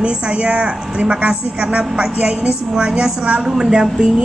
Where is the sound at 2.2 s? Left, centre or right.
Centre.